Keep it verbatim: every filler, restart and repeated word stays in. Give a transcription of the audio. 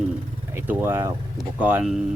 ไอตัวอุปกรณ์